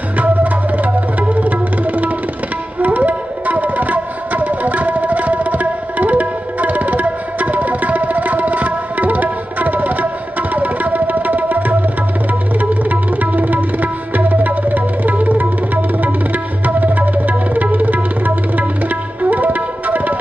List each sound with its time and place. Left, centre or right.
0.2 s music: right
2.8 s tabla: right
10.5 s music: right
13.1 s tabla: right